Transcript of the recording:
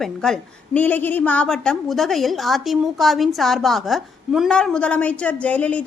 பெண்கள். நீலகிரி மாவட்டம் உதகையில் அதிமுகவின் சார்பாக முன்னாள் முதலமைச்சர் ஜெயலலிதா.